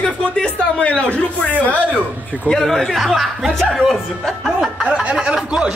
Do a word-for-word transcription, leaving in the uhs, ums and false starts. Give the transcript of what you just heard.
Ficou desse tamanho, Léo, juro por Deus. Sério? Ficou e ela não arrebentou. Mentiroso. Não, ela, ela, ela ficou.